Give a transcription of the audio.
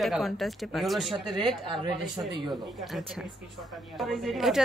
কন্ট্রাস্টে পাচ্ছেন। ইয়েলোর সাথে রেড আর রেডের সাথে ইয়েলো। আচ্ছা, এটা।